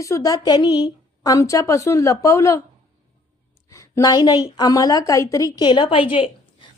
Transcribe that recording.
सुद्धा त्यांनी आमच्यापासून लपवलं. नाही नाही, आम्हाला काहीतरी केलं पाहिजे.